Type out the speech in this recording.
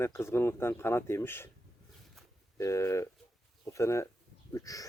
Kızgınlıktan kanat yemiş. Bu sene 3